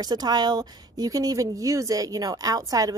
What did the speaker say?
Versatile. You can even use it, you know, outside of